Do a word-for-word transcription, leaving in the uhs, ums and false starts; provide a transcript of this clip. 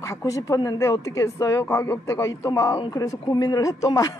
갖고 싶었는데 어떻게 했어요? 가격대가 있더만. 그래서 고민을 했더만.